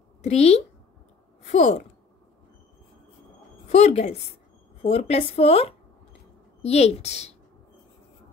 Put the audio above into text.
3, 4. 4 girls. 4 plus 4, 8.